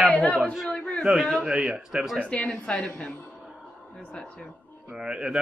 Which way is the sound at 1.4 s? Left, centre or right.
Centre.